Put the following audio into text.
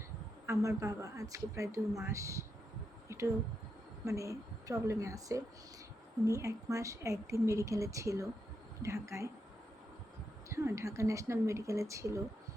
আমার বাবা আজকে প্রায় 2 মাস একটু মানে প্রবলেমে আছে। উনি 1 মাস 1 দিন মেডিকেলে ছিল ঢাকায়। হ্যাঁ, ঢাকা ন্যাশনাল মেডিকেলে ছিল।